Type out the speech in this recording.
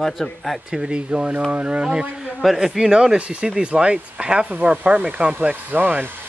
Lots of activity going on around here. But if you notice, you see these lights? Half of our apartment complex is on.